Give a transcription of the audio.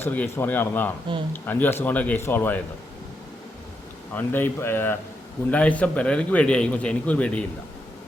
Case പറഞ്ഞ് നടന്നതാണ്. 5 വർഷം കൊണ്ട് കേസ് സോൾവ് ആയത്. അവന്റെ ഈ ഗുണ്ടായിസം പെരേരയ്ക്ക് പേടിയായിരിക്കും, പക്ഷേ എനിക്കൊരു പേടിയില്ല.